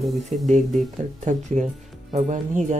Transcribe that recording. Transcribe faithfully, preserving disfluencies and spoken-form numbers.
लोग इसे देख देख कर थक चुके हैं। भगवान ही जाने।